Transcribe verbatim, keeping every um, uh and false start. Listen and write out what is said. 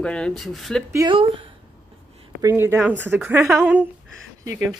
I'm going to flip you, bring you down to the ground. You can